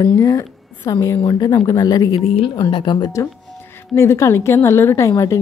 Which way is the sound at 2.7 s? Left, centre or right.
Left.